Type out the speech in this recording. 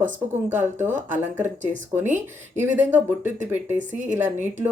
పసుపు కుంకాలతో అలంకరణ చేసుకొని ఈ విధంగా బొట్టెత్తి పెట్టేసి ఇలా నీటిలో.